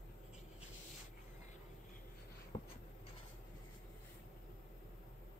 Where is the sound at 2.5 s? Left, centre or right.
Left.